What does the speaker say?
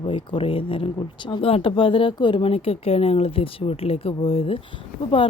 പോയി കുറേ നേരം കുളിച്ചു. നട്ടപ്പാതിരാക്ക് 1 മണിക്കൊക്കെയാണ് ഞങ്ങൾ തിരിച്ച് വീട്ടിലേക്ക് പോയത്. അപ്പോൾ.